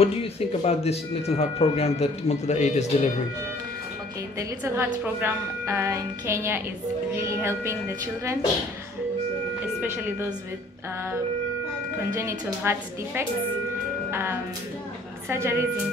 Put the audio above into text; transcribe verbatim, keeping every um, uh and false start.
What do you think about this Little Heart program that Muntada Aid is delivering? Okay, the Little Hearts program uh, in Kenya is really helping the children, especially those with uh, congenital heart defects. Um, surgeries in